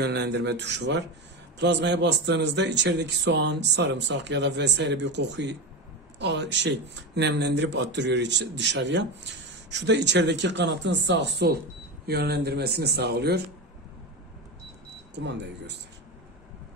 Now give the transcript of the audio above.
Yönlendirme tuşu var. Plazmaya bastığınızda içerideki soğan, sarımsak ya da vesaire bir kokuyu nemlendirip attırıyor dışarıya. Şu da içerideki kanatın sağ sol yönlendirmesini sağlıyor. Kumandayı göster.